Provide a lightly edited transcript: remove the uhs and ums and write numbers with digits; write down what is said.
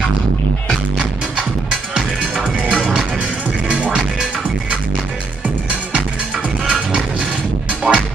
(no speech)